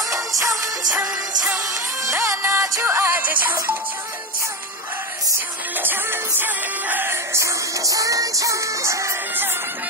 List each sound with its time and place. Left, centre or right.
0.1 s music: right
0.9 s music: centre
2.0 s music: right
5.8 s music: right
7.3 s music: right